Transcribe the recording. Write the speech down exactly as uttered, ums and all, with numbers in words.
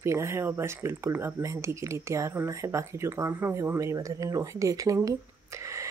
पीना है और बस बिल्कुल अब मेहंदी के लिए तैयार होना है। बाकी जो काम होंगे वो मेरी mother in law ही देख लेंगी।